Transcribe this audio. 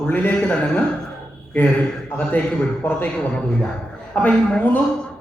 ഉള്ളിലേക്ക് തന്നെ അങ്ങ് കയറി, അകത്തേക്ക് പോയി, പുറത്തേക്ക് വന്നതുമില്ല. അപ്പൊ ഈ മൂന്ന്